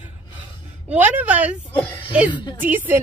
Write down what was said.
One of us is decent.